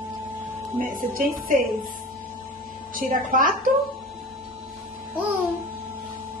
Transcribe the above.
Você tem 6. Tira 4. 1.